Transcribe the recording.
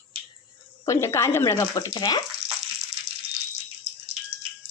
கொஞ்சம் காஞ்ச மிளகாய் போட்டுக்கிறேன்.